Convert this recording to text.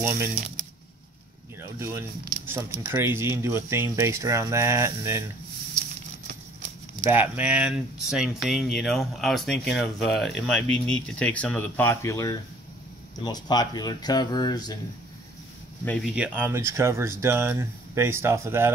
Woman, you know, doing something crazy and do a theme based around that. And then Batman, same thing, you know. I was thinking of it might be neat to take some of the most popular covers and maybe get homage covers done based off of that.